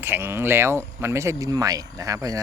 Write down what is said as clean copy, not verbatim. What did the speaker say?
แข็งแล้วมันไม่ใช่ดินใหม่นะฮะเพราะฉะนั้น